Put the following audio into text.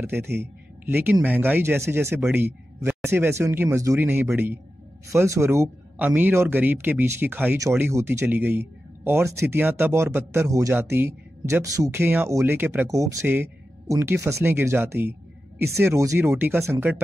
करते थे, लेकिन महंगाई जैसे जैसे बढ़ी वैसे वैसे उनकी मजदूरी नहीं बढ़ी। फलस्वरूप अमीर और गरीब के बीच की खाई चौड़ी होती चली गई और स्थितियां तब और बदतर हो जाती जब सूखे या ओले के प्रकोप से उनकी फसलें गिर जाती। इससे रोजी रोटी का संकट।